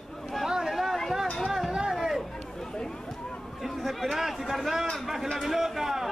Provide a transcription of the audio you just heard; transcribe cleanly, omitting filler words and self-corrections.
Dale, dale, dale, dale, dale. Sin desesperarse, Cardán, baje la pelota.